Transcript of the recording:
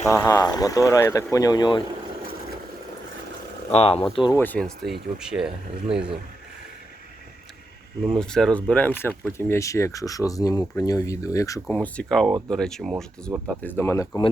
Ага, мотора, я так поняв, у нього. А, мотор ось він стоїть вообще знизу. Ну, ми все розберемося, потім я ще, якщо що, зніму про нього відео. Якщо комусь цікаво, до речі, можете звертатись до мене в коментарі.